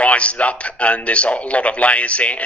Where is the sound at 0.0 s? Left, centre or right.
Left.